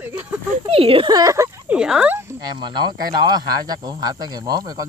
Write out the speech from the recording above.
Gì vậy? Gì vậy? Em mà nói cái đó hả, chắc cũng phải tới ngày mốt mới có.